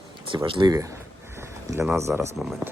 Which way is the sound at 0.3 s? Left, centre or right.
Centre.